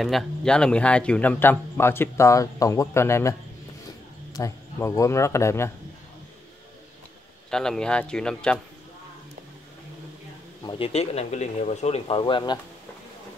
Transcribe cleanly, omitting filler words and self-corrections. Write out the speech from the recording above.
Em nha. Giá là 12 triệu 500, bao ship to toàn quốc cho anh em nha. Đây, màu gỗ nó rất là đẹp nha. Giá là 12 triệu 500. Mọi chi tiết anh em cứ liên hệ vào số điện thoại của em nha.